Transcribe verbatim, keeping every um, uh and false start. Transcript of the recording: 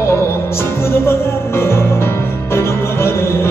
Si puedo pagarlo, te lo pagaré.